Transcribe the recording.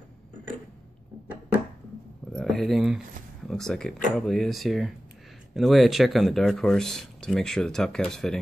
Without hitting, it looks like it probably is here. And the way I check on the Darkhorse to make sure the top cap's fitting.